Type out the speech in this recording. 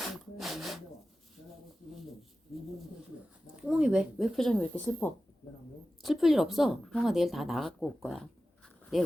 뽕이 왜 표정이 왜 이렇게 슬퍼? 슬플 일 없어. 형아 내일 다 나갖고 올 거야. 내일.